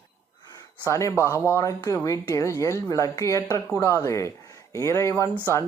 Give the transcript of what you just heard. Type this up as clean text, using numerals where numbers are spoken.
சனி பகவானுக்கு வீட்டில் எள் விளக்கு ஏற்றக்கூடாது. இறைவன்.